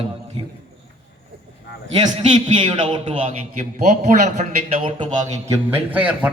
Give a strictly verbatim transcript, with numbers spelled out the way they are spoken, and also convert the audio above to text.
വാങ്ങിക്കും, S D P ഐയുടെ vote വാങ്ങിക്കും, പോപ്പുലർ ഫ്രണ്ടിന്റെ വോട്ട് വാങ്ങിക്കും, വെൽഫെയർ.